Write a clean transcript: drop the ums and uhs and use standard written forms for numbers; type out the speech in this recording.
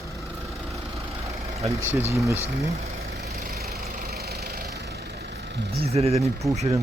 Alik siedzi i myśli. Diesel 1,5 7.